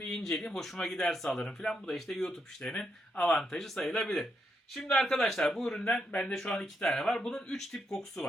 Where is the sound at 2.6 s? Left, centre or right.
Left.